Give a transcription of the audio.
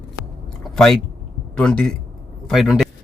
5:20, 5:20.